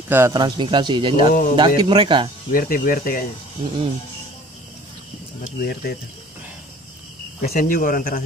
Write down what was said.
Ke transmigrasi. Jadi tidak aktif mereka. BRT kayaknya. Tempat BRT itu. Kesian juga orang.